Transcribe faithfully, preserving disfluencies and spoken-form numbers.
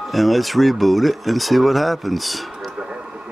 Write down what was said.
And let's reboot it and see what happens.